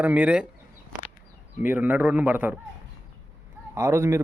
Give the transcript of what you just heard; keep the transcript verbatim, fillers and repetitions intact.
మీరే మీరు నడు రోడ్డున పడతారు. ఆ రోజు మీరు.